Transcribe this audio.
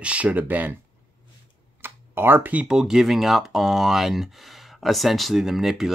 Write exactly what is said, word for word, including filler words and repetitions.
Should have been. Are people giving up on essentially the manipulation?